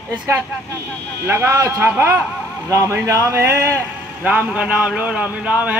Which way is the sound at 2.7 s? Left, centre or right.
Right.